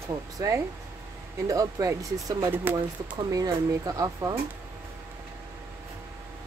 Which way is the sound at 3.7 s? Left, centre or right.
Right.